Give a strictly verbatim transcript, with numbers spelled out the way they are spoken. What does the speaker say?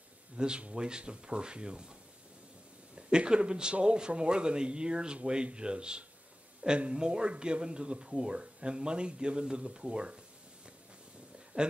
This waste of perfume. It could have been sold for more than a year's wages, and more given to the poor, and money given to the poor. And